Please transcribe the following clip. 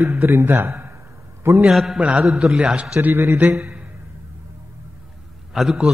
ಇದ್ದರಿಂದ ಪುಣ್ಯಾತ್ಮಳಾದದ್ದರಲ್ಲಿ ಆಶ್ಚರ್ಯವೇನಿದೆ? ಅದಕ್ಕೋಸ್ಕರ.